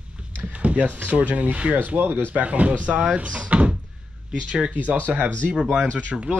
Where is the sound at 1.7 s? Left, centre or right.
Right.